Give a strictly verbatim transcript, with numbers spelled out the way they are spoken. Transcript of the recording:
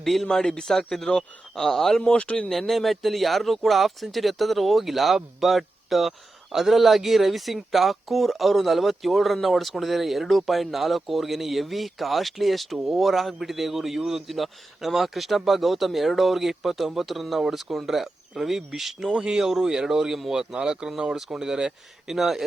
Deal ಮಾಡಿ ಬಿಸಾಕ್ತಿದ್ರು. Almost ನಿನ್ನೆ ಮ್ಯಾಚ್ನಲ್ಲಿ ಯಾರು ಕೂಡ ಹಾಫ್ ಸೆಂಚುರಿ ಹತ್ತತ್ರ ಹೋಗಿಲ್ಲ. ಬಟ್ ಅದರಲ್ಲಾಗಿ ರವಿ ಸಿಂಗ್ ಠಾಕೂರ್ ಅವರು ನಲವತ್ತೇಳು ರನ್ನ ಹೊಡೆಸ್ಕೊಂಡಿದ್ದಾರೆ ಎರಡು ಪಾಯಿಂಟ್ ನಾಲ್ಕು ಓವರ್ಗೆ. Heavy costliest over ಆಗಿಬಿಟ್ಟಿದೆ ಗುರು ಇವ್ರಂತಿನ. ನಮ್ಮ ಕೃಷ್ಣಪ್ಪ ಗೌತಮ್ ಎರಡು ಓವರ್ಗೆ ಇಪ್ಪತ್ತೊಂಬತ್ತು ರನ್ನ ಹೊಡೆಸ್ಕೊಂಡ್ರೆ, ರವಿ ಬಿಷ್ಣೋಯಿ ಅವರು ಎರಡು ಓವರ್ಗೆ ಮೂವತ್ನಾಲ್ಕು ರನ್ನ ಹೊಡೆಸ್ಕೊಂಡಿದ್ದಾರೆ. ಇನ್ನು.